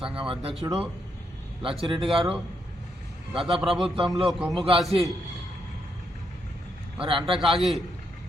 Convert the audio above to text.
సంఘం అధ్యక్షుడు లచ్చిరెడ్డి గారు గత ప్రభుత్వంలో కొమ్ము కాసి మరి అంటకాగి.